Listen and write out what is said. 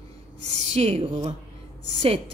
Sur cette.